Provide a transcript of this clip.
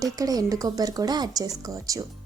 ఇక్కడ ఎండు కొబ్బరి కూడా యాడ్ చేసుకోవచ్చు.